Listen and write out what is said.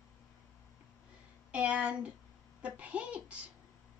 And the paint